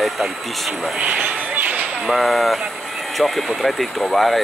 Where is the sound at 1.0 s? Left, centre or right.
Right.